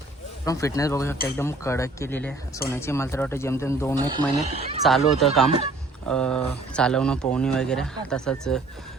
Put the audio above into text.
पण फिटनेस बघू शकता, एकदम कडक केलेली आहे सोन्याची. मला तर वाटतं जेमतेम 2 एक महिने चालू होतं काम, चालवणं, पोहणी वगैरे. तसंच.